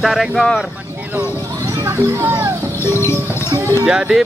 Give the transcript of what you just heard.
Rekor. Jadi.